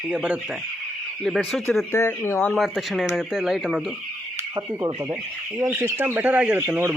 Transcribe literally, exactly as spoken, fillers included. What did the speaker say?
ಹೀಗೆ ಬರುತ್ತೆ. ಇಲ್ಲಿ ಬೆಡ್ ಸ್ವಿಚ್ ಇರುತ್ತೆ. ನೀವು ಆನ್ ಮಾಡಿದ ತಕ್ಷಣ ಏನಾಗುತ್ತೆ, ಲೈಟ್ ಅನ್ನೋದು ಹತ್ತಿಕೊಳ್ತದೆ. ಈ ಒಂದು ಸಿಸ್ಟಮ್ ಬೆಟರ್ ಆಗಿರುತ್ತೆ, ನೋಡ್ಬೋದು.